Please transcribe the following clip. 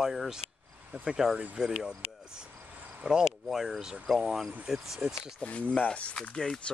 Wires, I think I already videoed this, but all the wires are gone. It's just a mess. The gates